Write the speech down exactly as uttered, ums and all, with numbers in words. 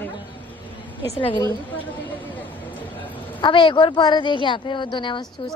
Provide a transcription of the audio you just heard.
कैसे लग रही है? अब एक और पर देख यहाँ पे, वो दोनों मस्त चूज।